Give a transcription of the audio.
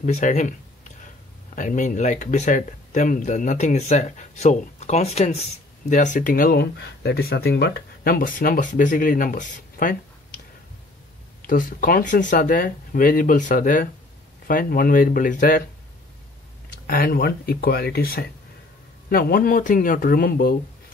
Beside him. I mean, like beside them, the nothing is there. So constants, they are sitting alone. That is nothing but numbers, numbers, basically numbers. Fine. Those constants are there, variables are there. Fine. One variable is there and one equality sign. Now one more thing you have to remember.